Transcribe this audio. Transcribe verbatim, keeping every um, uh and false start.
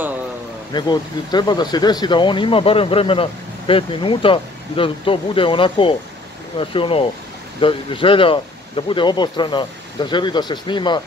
Nego treba da se desi da on ima barem vremena pet minuta i da to bude onako, znači ono, da želja da bude obostrana, da želi da se snima.